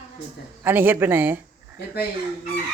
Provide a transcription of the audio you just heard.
อันนี้เฮ็ดไปไหน เฮ็ดไป